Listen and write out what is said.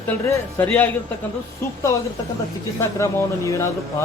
ಸರಿಯಾಗಿರ್ತಕ್ಕಂಥ ಸೂಕ್ತವಾಗಿರ್ತಕ್ಕಂಥ ಚಿಕಿತ್ಸಾ ಕ್ರಮವನ್ನು ನೀವೇನಾದರೂ.